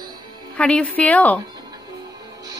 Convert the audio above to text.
How do you feel?